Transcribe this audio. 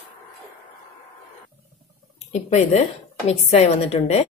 ഇപ്പം ഇത് മിക്സായി വന്നിട്ടുണ്ട്.